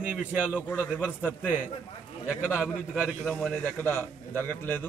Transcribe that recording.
అన్ని విషయాల్లో కూడా రివర్స్ తప్పితే ఎక్కడ అభివృద్ధి కార్యక్రమం అనేది ఎక్కడ జరగట్లేదు.